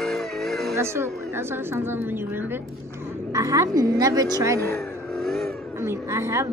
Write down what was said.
That's what it sounds like when you ring it. I have never tried it. I mean, I have.